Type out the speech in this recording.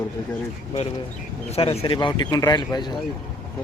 रुपये कॅरेट. बरोबर, सरासरी भाव टिकून राहिले पाहिजे.